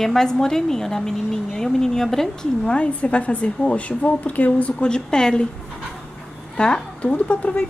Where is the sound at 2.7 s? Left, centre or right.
Left.